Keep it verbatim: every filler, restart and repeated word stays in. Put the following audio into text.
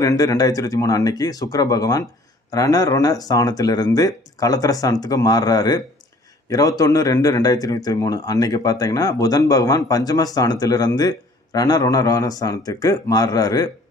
ரெண்டு ரெண்டாயிரத்தி இருபத்தி மூணு அன்னைக்கு சுக்கிர பகவான் ரண ருண ஸ்தானத்திலிருந்து கலத்திர ஸ்தானத்துக்கு மாறுறாரு. இருபத்தொன்று ரெண்டு ரெண்டாயிரத்தி இருபத்தி மூணு அன்னைக்கு பார்த்தீங்கன்னா புதன் பகவான் பஞ்சமஸ்தானத்திலிருந்து ரண ருண ரோண ஸ்தானத்துக்கு மாறுறாரு.